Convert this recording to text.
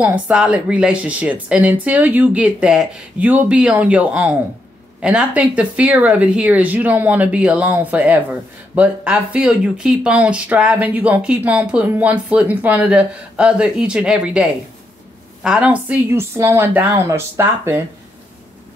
Want solid relationships. And until you get that, you'll be on your own. And I think the fear of it here is you don't want to be alone forever. But I feel you keep on striving. You're going to keep on putting one foot in front of the other each and every day. I don't see you slowing down or stopping.